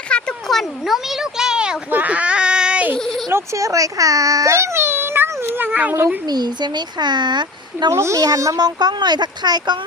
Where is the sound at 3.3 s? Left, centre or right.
Right.